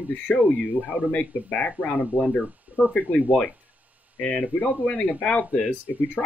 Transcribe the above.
To show you how to make the background in Blender perfectly white. And if we don't do anything about this, if we try